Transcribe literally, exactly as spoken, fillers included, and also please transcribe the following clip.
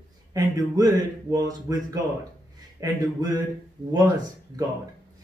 And the Word was with God, and the Word was God.